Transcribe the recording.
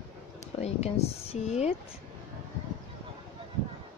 So you can see it.